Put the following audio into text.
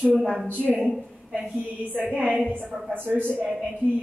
Cho Namjun, and he is again, he's a professor at NTU.